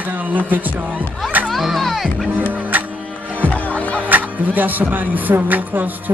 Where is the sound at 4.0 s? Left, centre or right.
Right.